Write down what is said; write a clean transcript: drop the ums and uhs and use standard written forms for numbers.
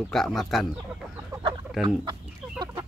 Suka makan dan.